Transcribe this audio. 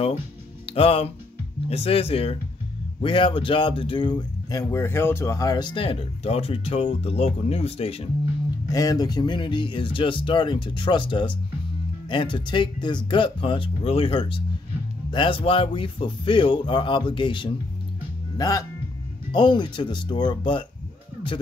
It says here, we have a job to do and we're held to a higher standard, Daughtry told the local news station. And the community is just starting to trust us, and to take this gut punch really hurts. That's why we fulfilled our obligation, not only to the store, but to the